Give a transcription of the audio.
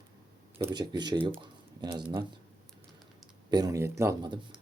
Yapacak bir şey yok. En azından ben o niyetle almadım.